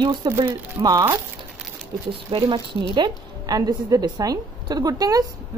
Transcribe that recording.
Reusable mask, which is very much needed, and this is the design. So the good thing is,